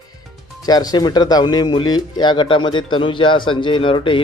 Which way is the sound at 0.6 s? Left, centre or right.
Centre.